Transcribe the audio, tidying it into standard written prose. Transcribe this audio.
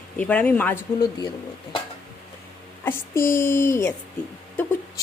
এবার আমি মাছগুলো দিয়ে দেবো এতে আস্তে আস্তে। তো।